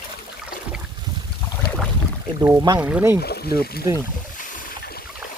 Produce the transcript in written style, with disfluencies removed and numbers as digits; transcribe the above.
ไปดูมั่งอยู่ในหลืบนี่